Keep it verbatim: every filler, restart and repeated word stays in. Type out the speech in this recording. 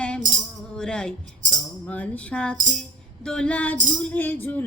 মোরাই তমাল শাখে দোলা ঝুলে ঝুলে।